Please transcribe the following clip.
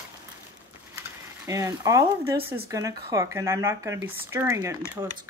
And all of this is going to cook, and I'm not going to be stirring it until it's